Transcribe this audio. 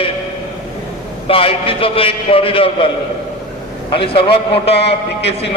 तर आयटीचा तो एक कॉरिडॉर झालेला आहे आणि सर्वात मोठा बीकेसी.